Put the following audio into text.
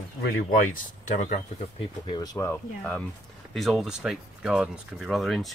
Really wide demographic of people here as well. Yeah. These old estate gardens can be rather insular.